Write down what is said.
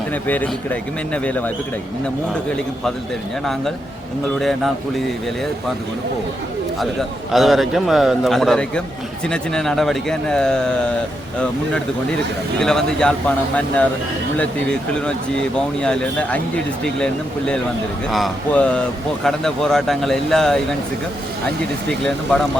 எத்தனை பேருக்கு கிடைக்கும், என்ன வேலை வாய்ப்பு கிடைக்கும், இந்த மூன்று கேள்விக்கும் பதில் தெரிஞ்சால் நாங்கள் எங்களுடைய நாட்கூலி வேலையை பார்த்து கொண்டு போவோம். அதுக்கு அது வரைக்கும் இந்த அது வரைக்கும் சின்ன சின்ன நடவடிக்கை முன்னெடுத்து கொண்டு இருக்கிறோம். இதில் வந்து யாழ்ப்பாணம், மன்னார், முல்லைத்தீவு, கிளிநொச்சி, வவுனியாவிலேருந்து 5 டிஸ்ட்ரிக்ட்லேருந்தும் பிள்ளைகள் வந்திருக்கு. கடந்த போராட்டங்கள் எல்லா இவெண்ட்ஸுக்கும் 5 டிஸ்ட்ரிக்ட்லேருந்தும் வட.